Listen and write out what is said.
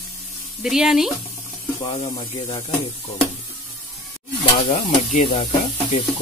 బిర్యానీ బాగా మగ్గేదాకా వేపుకోవాలి. బాగా మగ్గేదాకా వేపుకోవాలి.